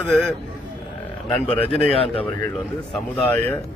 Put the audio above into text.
நண்பர் ரஜினிகாந்த் அவர்கள் சமுதாய